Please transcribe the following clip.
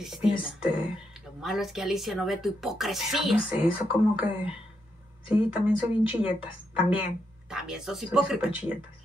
Lo malo es que Alicia no ve tu hipocresía. No sé, eso como que... Sí, también soy bien chilletas, también. También sos hipócrita. Soy súper chilletas.